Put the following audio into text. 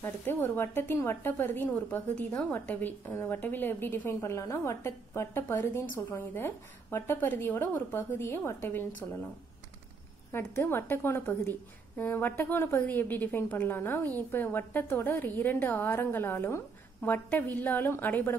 அடுத்து ஒரு வட்டத்தின் வட்டப்பரிதியின் ஒரு பகுதி தான் வட்டவில். அந்த வட்டவிலை எப்படி டிஃபைன் பண்ணலாம்னா வட்டப்பரிதின்னு சொல்கிறோம். இதை வட்டப்பரிதியோட ஒரு பகுதியை வட்டவில்னு சொல்லலாம். அடுத்து வட்டக்கோண பகுதி. வட்டக்கோண பகுதி எப்படி டிஃபைன் பண்ணலாம்னா, இப்போ வட்டத்தோட இரண்டு ஆரங்களாலும் வட்ட வில்லாலும் அடைபட.